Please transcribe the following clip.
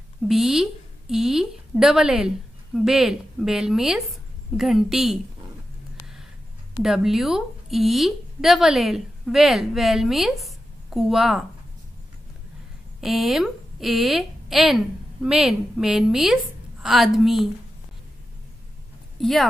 BELL bell, bell means घंटी। WELL well, well means कुआं। MAN man, man means आदमी। या।